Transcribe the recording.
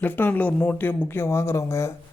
Left handle ஒரு நோட்டையோ புக்கையோ வாங்குறவங்க.